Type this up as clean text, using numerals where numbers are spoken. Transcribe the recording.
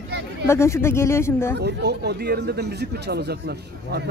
Bakın şurada geliyor şimdi. O diğerinde de müzik mi çalacaklar?